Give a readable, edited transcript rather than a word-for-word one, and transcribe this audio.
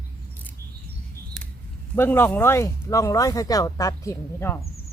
เบิ่งร่องรอยร่องรอยเขาเจ้าตัดถิ่มพี่น้อง